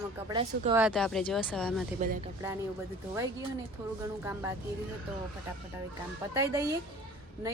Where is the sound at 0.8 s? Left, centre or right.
Centre.